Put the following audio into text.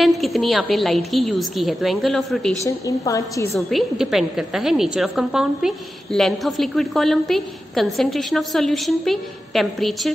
कितनी आपने लाइट की यूज़ की है। तो angle of rotation in पांच चीज़ों पे डिपेंड करता है, nature of compound पे, length of liquid column पे, concentration of solution पे, टेम्परेचर।